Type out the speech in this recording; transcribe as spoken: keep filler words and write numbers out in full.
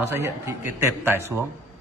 Nó sẽ hiển thị cái tệp tải xuống.